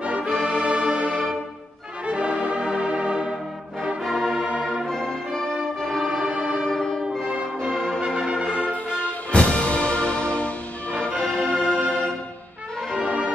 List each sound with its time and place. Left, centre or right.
0.0 s music: right
0.4 s music: centre
4.0 s music: centre
6.0 s music: right
6.7 s music: centre
7.2 s music: right
8.1 s brass instrument: right
9.3 s music: left
11.0 s music: centre
11.7 s music: right
13.0 s music: right